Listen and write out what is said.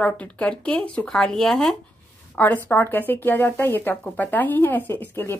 Sprouted करके सुखा लिया है। और स्प्राउट कैसे किया जाता है ये तो आपको पता ही है। ऐसे इसके लिए।